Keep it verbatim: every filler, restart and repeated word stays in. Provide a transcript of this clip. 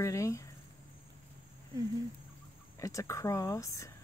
Pretty. Mm-hmm. It's a cross.